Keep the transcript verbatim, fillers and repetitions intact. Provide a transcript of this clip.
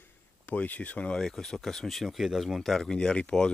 Poi ci sono, vabbè, questo cassoncino qui è da smontare, quindi a riposo.